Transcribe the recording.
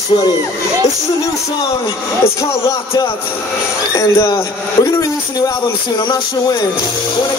Sweaty. This is a new song. It's called Locked Up. And we're going to release a new album soon. I'm not sure when.